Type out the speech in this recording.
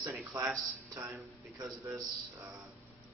Any class time because of this.